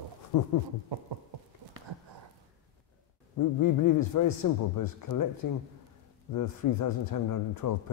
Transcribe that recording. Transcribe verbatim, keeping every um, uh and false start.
We, we believe it's very simple, because collecting the three thousand seven hundred twelve.